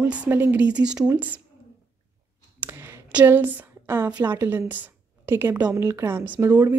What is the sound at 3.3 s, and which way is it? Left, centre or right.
Speech, right.